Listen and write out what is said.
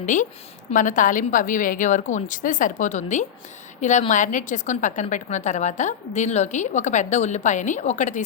మన తాలింపు అవి వేగే వరకు ఉంచితే సరిపోతుంది. ఇలా మ్యారినేట్ చేసుకొని పక్కన పెట్టుకున్న తర్వాత దీనిలోకి ఒక పెద్ద ఉల్లిపాయని ఒకటి.